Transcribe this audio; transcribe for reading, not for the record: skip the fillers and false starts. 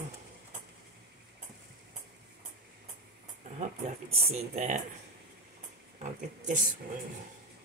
I hope y'all can see that. I'll get this one.